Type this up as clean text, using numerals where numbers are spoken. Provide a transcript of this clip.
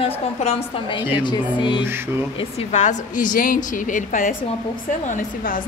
Nós compramos também, gente, esse vaso. E, gente, ele parece uma porcelana, esse vaso.